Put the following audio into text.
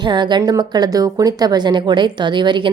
ಗಂಡು ಮಕ್ಕಳದ್ದು ಕುಣಿತ ಭಜನೆ ಕೂಡ ಇತ್ತು. ಅದು ಇವರಿಗೆ.